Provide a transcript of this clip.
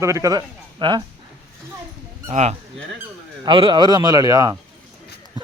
பற்றி கதை. ஆ ஆ, அவர் தான் முதலாளியா?